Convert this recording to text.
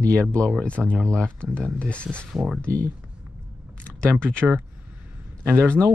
The air blower is on your left, and then this is for the temperature. And there's no